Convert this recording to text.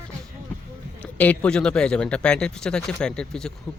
8 পর্যন্ত পেয়ে যাবেন। এটা প্যান্টের পিসটা থাকছে, প্যান্টের পিসে খুব